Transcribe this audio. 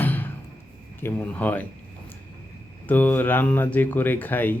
কেমন হয়। তো রান্না যে করে খাই।